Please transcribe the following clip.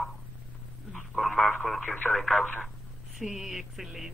Con más conciencia de causa. Sí, excelente.